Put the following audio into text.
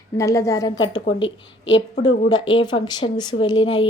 నల్ల దారం కట్టుకోండి. ఎప్పుడు కూడా ఏ ఫంక్షన్స్ వెళ్ళినా.